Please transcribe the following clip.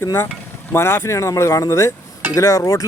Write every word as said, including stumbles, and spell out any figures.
മനാഫിനെയാണ് നമ്മൾ കാണുന്നത്. ഇതിലെ റോഡിൽ.